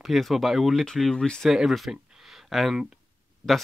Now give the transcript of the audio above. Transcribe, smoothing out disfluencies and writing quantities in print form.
PS4, but it will literally reset everything, and that's